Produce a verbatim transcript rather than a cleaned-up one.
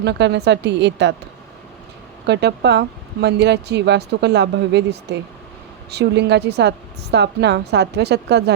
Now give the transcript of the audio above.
करण्यासाठी येतात. कटप्पा मंदिराची वास्तुकला भव्य दिसते. शिवलिंगाची सा स्थापना सातव्या शतकात झाली.